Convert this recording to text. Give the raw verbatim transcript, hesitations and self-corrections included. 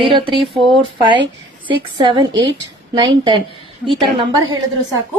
Zero three four five six seven eight nine ten ಈ ತರ number ಹೇಳಿದ್ರು ಸಾಕು.